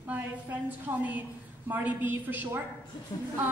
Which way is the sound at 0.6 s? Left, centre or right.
Right.